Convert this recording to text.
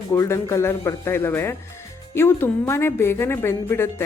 Golden colour ಬರ್ತಾ ಇದ್ದಾವೆ. ಇವು ತುಂಬಾ ಬೇಗನೆ ಬೆಂದ್ಬಿಡುತ್ತೆ.